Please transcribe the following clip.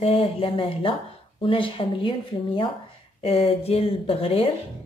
ساهله ماهله وناجحة 100% ديال البغرير.